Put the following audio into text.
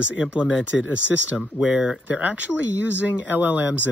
Implemented a system where they're actually using LLMs.